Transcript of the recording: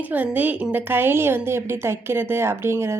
வந்து இந்த கைலியை வந்து எப்படி தைக்கிறது அப்படிங்கிறத.